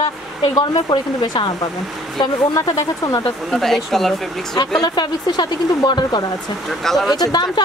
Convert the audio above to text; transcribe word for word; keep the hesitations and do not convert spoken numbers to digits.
এই গরমে পরে কিন্তু বেশ আরাম পাবেন। তো আমি ওড়নাটা দেখাচ্ছি, ওড়নাটা কিন্তু বেশ সুন্দর, এক কালার ফেব্রিক্সের সাথে কিন্তু বর্ডার করা আছে। এটার দামটা।